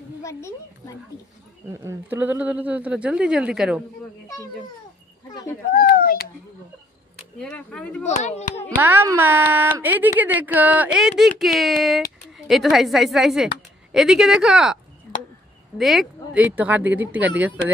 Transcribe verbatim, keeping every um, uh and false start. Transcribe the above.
তুলো তুলো তুলো তুলো তুলো, জলদি জলদি করো। মামা এদিকে দেখো, এদিকে, এই তো সাইছে সাইছে সাইছে, এদিকে দেখো, দেখ, এই তো কার দিকে, দীপ্তিকার দিকে।